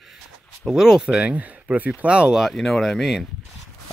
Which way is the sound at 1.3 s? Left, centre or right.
Right.